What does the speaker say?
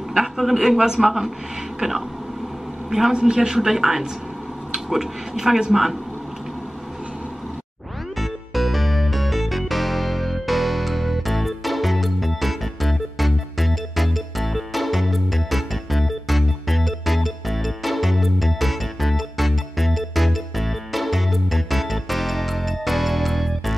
Nachbarin irgendwas machen. Genau. Wir haben es nämlich jetzt schon gleich 1. Gut, ich fange jetzt mal an.